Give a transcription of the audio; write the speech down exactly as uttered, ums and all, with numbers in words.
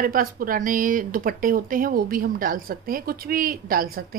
हमारे पास पुराने दुपट्टे होते हैं वो भी हम डाल सकते हैं, कुछ भी डाल सकते हैं।